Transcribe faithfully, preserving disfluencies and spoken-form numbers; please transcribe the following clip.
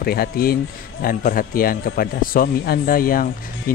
Prihatin dan perhatian kepada suami anda yang.